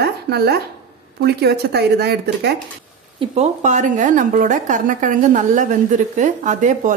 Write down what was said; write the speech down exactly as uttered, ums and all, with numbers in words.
நல்லா புளிக்க வச்ச தயிர் தான் எடுத்திருக்கேன். இப்போ பாருங்க, நம்மளோட கருணக்கிழங்கு நல்லா வெந்திருக்கு. அதே போல.